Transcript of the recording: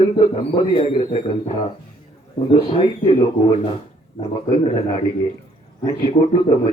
ಅತ್ಯಂತ ತಮ್ಮದೇ ಆಗಿರತಕ್ಕಂಥ ಒಂದು ಸಾಹಿತ್ಯ ಲೋಕವನ್ನ ನಮ್ಮ ಕನ್ನಡ ನಾಡಿಗೆ ಹಂಚಿಕೊಟ್ಟು ತಮ್ಮ.